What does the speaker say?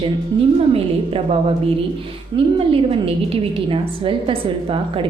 ನಿಮ್ಮ ಮೇಲೆ ಪ್ರಭಾವ ಬೀರಿ ನಿಮ್ಮಲ್ಲಿರುವ ನೆಗೆಟಿವಿಟಿನ ಸ್ವಲ್ಪ ಸ್ವಲ್ಪ ಕಡಿಮೆ.